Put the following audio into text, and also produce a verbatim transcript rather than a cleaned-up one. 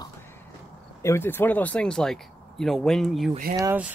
It was, it's one of those things like, you know, when you have